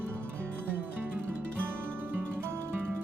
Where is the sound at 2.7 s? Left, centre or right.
Right.